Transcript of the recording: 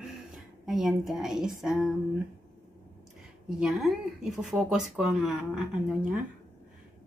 Ayan guys. Yan. Ifo-focus ko ang ano niya.